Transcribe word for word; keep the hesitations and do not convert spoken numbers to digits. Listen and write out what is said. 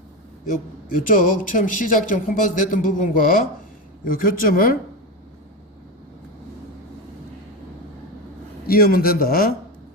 요, 요쪽 처음 시작점 콤파스 됐던 부분과 요 교점을 이으면 된다.